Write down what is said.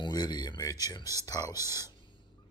მოვერიე მე ჩემს თავს.